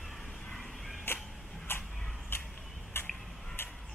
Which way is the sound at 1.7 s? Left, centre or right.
Left.